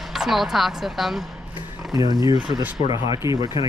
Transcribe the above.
Small talks with them. You know, and you for the sport of hockey, what kind of